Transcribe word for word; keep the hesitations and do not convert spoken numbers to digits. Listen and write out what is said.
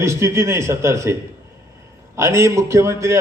परिस्थिती नाही सत्तार शेठ. आणि मुख्यमंत्री.